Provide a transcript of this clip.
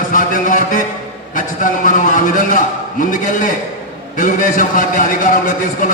సాధ్యం కాబట్టి ఖచ్చితంగా మనం ఆ విధంగా ముందుకెళ్ళి తెలుగుదేశం పార్టీ అధికారంలో తీసుకున్న.